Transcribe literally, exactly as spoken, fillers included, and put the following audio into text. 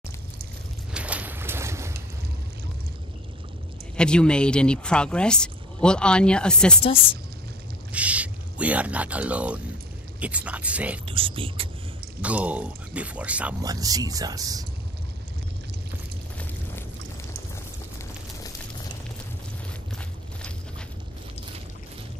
Have you made any progress? Will Anya assist us? Shh, we are not alone. It's not safe to speak. Go before someone sees us.